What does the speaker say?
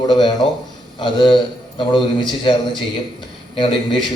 കൂടെ വേണോ, അത് നമ്മൾ ഒരുമിച്ച് ചേർന്ന് ചെയ്യും. ഞങ്ങളുടെ ഇംഗ്ലീഷ്.